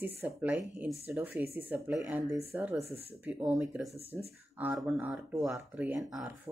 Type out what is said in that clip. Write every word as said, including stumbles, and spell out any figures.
Supply instead of A C supply, and these are resist ohmic resistance R one, R two, R three and R four.